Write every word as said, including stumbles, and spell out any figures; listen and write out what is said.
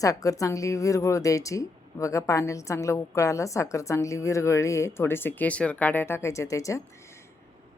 साखर चांगली विरघळू द्यायची. बघा, पाण्याला चांगलं उकळाला, साखर चांगली विरघळली आहे. थोडेसे केशर काड्या टाकायच्या त्याच्यात.